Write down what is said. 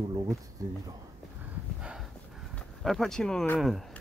로버트 드니로. 알파치노는.